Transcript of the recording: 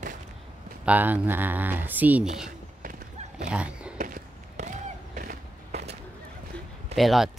Pang sine. Ayan. Pelot.